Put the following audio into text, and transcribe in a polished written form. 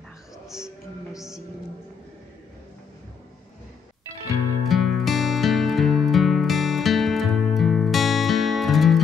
Nacht im Museum.